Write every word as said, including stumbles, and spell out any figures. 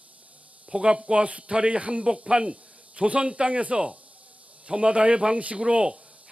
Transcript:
폭압과 수탈의 한복판 조선 땅에서 저마다의 방식으로.